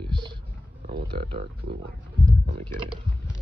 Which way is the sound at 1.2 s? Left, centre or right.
Right.